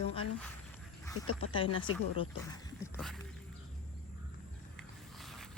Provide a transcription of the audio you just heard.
Yung ano, ito patay na siguro to. Ito.